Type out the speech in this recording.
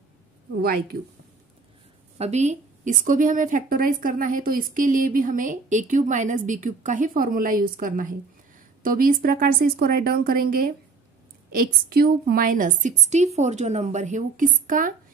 Y cube. अभी इसको भी हमें फैक्टराइज करना है, तो इसके लिए भी हमें a cube minus b cube का ही फॉर्मूला यूज करना है। तो अभी इस प्रकार से इसको राइट डाउन करेंगे। X cube minus 64 जो नंबर है वो किसका?